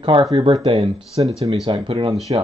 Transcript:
Car for your birthday and send it to me so I can put it on the shelf.